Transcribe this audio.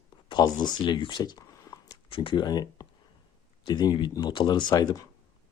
Fazlasıyla yüksek. Çünkü hani dediğim gibi notaları saydım.